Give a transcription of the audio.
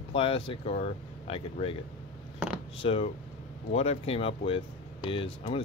plastic, or I could rig it. So what I've came up with is I'm going to